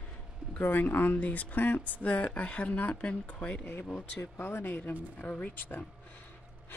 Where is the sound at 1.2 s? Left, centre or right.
Left.